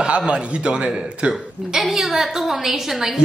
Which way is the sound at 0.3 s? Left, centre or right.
Right.